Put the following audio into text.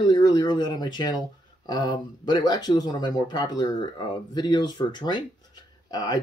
Really early on my channel, but it actually was one of my more popular videos for terrain. I